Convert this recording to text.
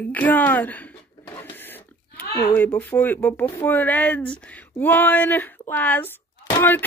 God. Oh, wait, before it ends, one last.